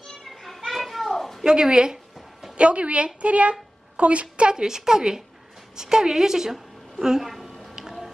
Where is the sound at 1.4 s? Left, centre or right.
Centre.